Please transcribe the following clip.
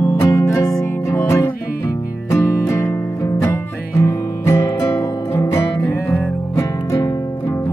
Assim pode viver tão bem como qualquer um.